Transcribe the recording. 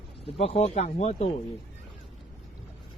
ปลาคอกลางหัวโตอีก